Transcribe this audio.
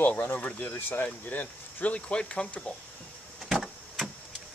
I'll run over to the other side and get in. It's really quite comfortable.